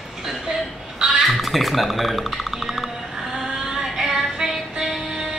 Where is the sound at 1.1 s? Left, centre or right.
Centre.